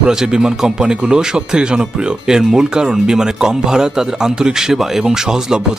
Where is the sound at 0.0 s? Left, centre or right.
Centre.